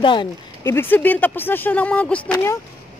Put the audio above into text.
Done. Ibig sabihin, tapos na siya ng mga gusto niya.